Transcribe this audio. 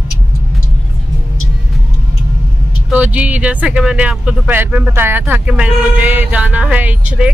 तो जी जैसे कि मैंने आपको दोपहर में बताया था कि मुझे जाना है इछरे।